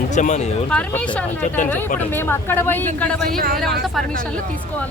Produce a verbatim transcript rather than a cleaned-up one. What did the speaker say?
పంచమని ఎవరు చెప్పట్లేదు. పంచొద్దని permission letter ఇప్పుడు చెప్పట్లేదు. మేము అక్కడ పోయి ఇక్కడ పోయి వేరే వాళ్ళతో పర్మిషన్లు తీసుకోవాలి.